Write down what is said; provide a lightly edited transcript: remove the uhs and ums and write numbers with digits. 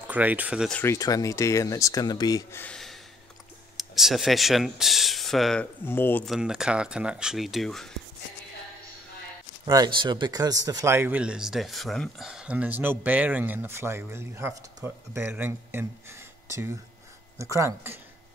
Upgrade for the 320d, and it's going to be sufficient for more than the car can actually do. Right, so because the flywheel is different and there's no bearing in the flywheel, you have to put a bearing into the crank.